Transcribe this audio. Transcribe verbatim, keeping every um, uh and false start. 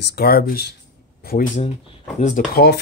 It's garbage, poison. This is the coffee.